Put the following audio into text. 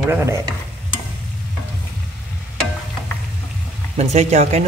Rất là đẹp. Mình sẽ cho cái nước.